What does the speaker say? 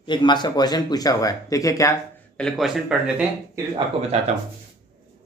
एक मार्क्स का क्वेश्चन पूछा हुआ है। देखिए क्या, पहले क्वेश्चन पढ़ लेते हैं फिर आपको बताता हूँ।